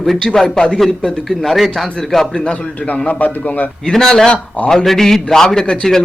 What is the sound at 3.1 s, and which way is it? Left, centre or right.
Speech, left.